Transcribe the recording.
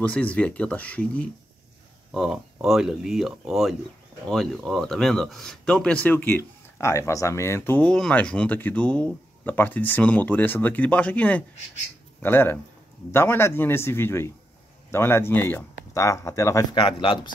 Vocês verem aqui, ó, tá cheio de... Ó, olha ali, ó, óleo, óleo, ó, tá vendo? Então eu pensei o quê? Ah, é vazamento na junta aqui da parte de cima do motor, essa daqui de baixo aqui, né? Galera, dá uma olhadinha nesse vídeo aí. Dá uma olhadinha aí, ó, tá? A tela vai ficar de lado pra